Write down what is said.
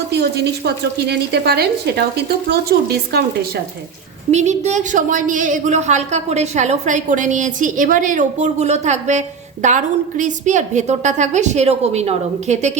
যাবতীয় জিনিসপত্র কিনে নিতে পারেন, সেটাও কিন্তু প্রচুর ডিসকাউন্টের সাথে। মিনিট দুয়েক সময় নিয়ে এগুলো হালকা করে শ্যালো ফ্রাই করে নিয়েছি। এবার এর ওপরগুলো থাকবে দারুণ ক্রিস্পি আর ভেতরটা থাকবে সেরকমই নরম। খেতে।